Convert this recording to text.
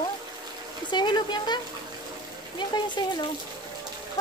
You say hello, Bianca? Bianca, you say hello.